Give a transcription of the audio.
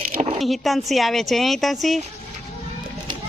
હિતાંશી આવે છે, હિતાંશી.